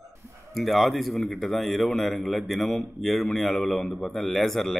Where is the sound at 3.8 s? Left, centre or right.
Left.